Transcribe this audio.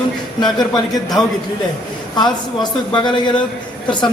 नगरपालिकेत धाव घेतलेली आहे. आज वास्तविक बघायला गेलं तर.